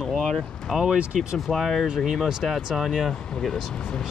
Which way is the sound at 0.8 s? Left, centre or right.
Centre.